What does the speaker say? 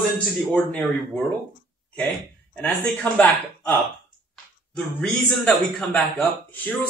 Into the ordinary world, okay? And as they come back up, the reason that we come back up, heroes